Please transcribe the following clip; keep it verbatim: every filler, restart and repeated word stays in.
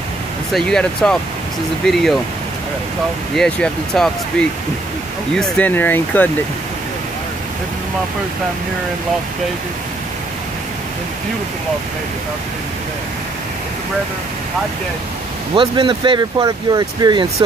I said you gotta talk. This is a video. I gotta talk? Yes, you have to talk, speak. Okay. You standing there ain't cutting it. This is my first time here in Las Vegas. In beautiful Las Vegas, I'll tell you that. It's a rather hot day. What's been the favorite part of your experience so